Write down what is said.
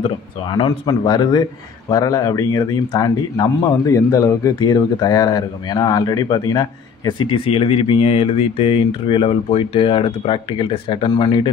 வந்துடும். So announcement வருது வரலை அப்படிங்கிறதையும் தாண்டி நம்ம வந்து எந்த அளவுக்கு தேர்வுக்கு தயாராக இருக்கும். ஏன்னா ஆல்ரெடி பார்த்தீங்கன்னா எஸ்சிடிசி எழுதியிருப்பீங்க, எழுதிட்டு இன்டர்வியூ லெவல் போயிட்டு அடுத்து practical test attend பண்ணிவிட்டு.